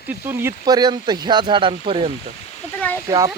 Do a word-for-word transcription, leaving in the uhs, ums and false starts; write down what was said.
तिथून इथपर्यंत, ह्या झाडांपर्यंत ते आपलं.